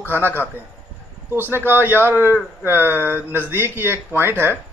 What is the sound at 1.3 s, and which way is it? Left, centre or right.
Speech, right.